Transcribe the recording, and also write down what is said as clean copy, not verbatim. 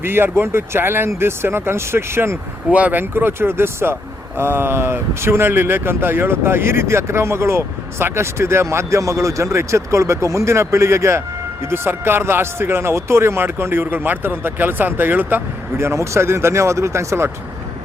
We are going to challenge this ಏನೋ construction who have encroached this Shivanahalli lake ಅಂತ ಹೇಳುತ್ತಾ, ಈ ರೀತಿ ಅಕ್ರಮಗಳು ಸಾಕಷ್ಟಿದೆ. ಮಾಧ್ಯಮಗಳು, ಜನರು ಎಚ್ಚೆತ್ಕೊಳ್ಬೇಕು. ಮುಂದಿನ ಪೀಳಿಗೆಗೆ ಇದು ಸರ್ಕಾರದ ಆಸ್ತಿಗಳನ್ನು ಒತ್ತುವರಿ ಮಾಡ್ಕೊಂಡು ಇವ್ರುಗಳು ಮಾಡ್ತಾರಂಥ ಕೆಲಸ ಅಂತ ಹೇಳುತ್ತಾ ವಿಡಿಯೋನ ಮುಗಿಸ್ತಾ ಇದ್ದೀನಿ. ಧನ್ಯವಾದಗಳು. Thanks a lot.